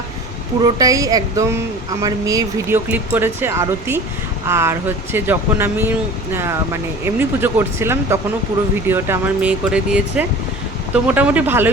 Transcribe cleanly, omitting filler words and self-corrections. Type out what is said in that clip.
পুরোটাই একদম আমার মেয়ে ভিডিও ক্লিপ করেছে আরতি। আর হচ্ছে যখন আমি মানে এমনি পুজো করছিলাম তখনও পুরো ভিডিওটা আমার মেয়ে করে দিয়েছে। তো মোটামুটি ভালোই।